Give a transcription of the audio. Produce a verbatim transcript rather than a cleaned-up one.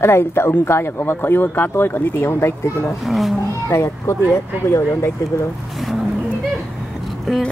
Ở đây ta ung ca ya ko ko yo ka tôi còn đi tiền đây từ cái đây có tiền có cái giờ đây từ cái.